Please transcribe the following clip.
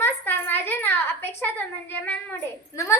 नमस्कार, माझे नाव अपेक्षा धनंजय मानमोडे. नमस्कार.